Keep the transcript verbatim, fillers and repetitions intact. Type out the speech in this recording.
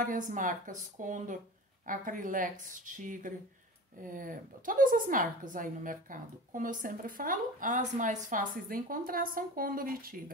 Várias marcas, Condor, Acrilex, Tigre, é, todas as marcas aí no mercado. Como eu sempre falo, as mais fáceis de encontrar são Condor e Tigre.